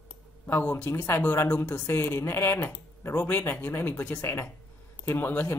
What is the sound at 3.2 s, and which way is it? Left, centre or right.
Speech, left.